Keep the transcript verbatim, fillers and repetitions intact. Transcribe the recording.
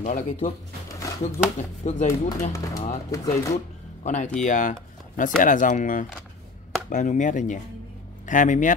Đó là cái thước thước rút này, thước dây rút nhá. Đó, thước dây rút. Con này thì à, nó sẽ là dòng à, bao nhiêu mét đây nhỉ? hai mươi mét.